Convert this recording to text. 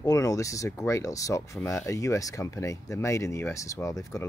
All in all, this is a great little sock from a US company. They're made in the US as well. They've got a